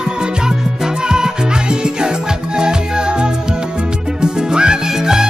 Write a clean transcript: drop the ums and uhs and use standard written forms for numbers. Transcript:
Ụjọ, gaba, anyị ga-enwe mmeri. Holy Ghost.